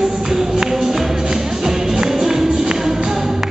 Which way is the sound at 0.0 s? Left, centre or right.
Centre.